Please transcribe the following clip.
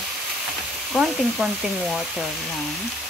Konting-konting water lang.